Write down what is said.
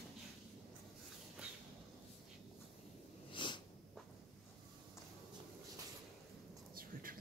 It's Richard.